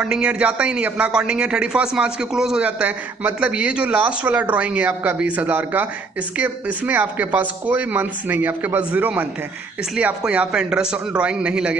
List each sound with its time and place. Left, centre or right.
0.0 s a man's voice: centre
2.6 s a man's voice: right
3.3 s a man's voice: right
10.2 s a man's voice: right